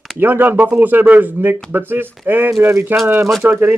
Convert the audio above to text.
Young Gun Buffalo Sabres, Nick Baptiste. And we have a Canada, Montreal Canadiens.